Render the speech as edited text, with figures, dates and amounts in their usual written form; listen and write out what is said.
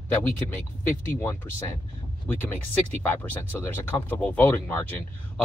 That we can make 51%, we can make 65%, so there's a comfortable voting margin.